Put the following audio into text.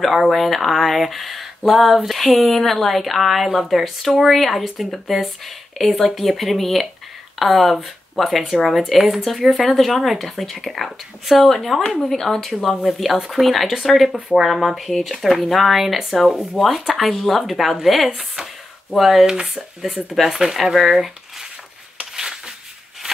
Arwen, I loved Kane, like I loved their story. I just think that this is like the epitome of what fantasy romance is, and so if you're a fan of the genre, definitely check it out. So now I am moving on to Long Live the Elf Queen. I just started it before and I'm on page 39. So what I loved about this was, this is the best thing ever.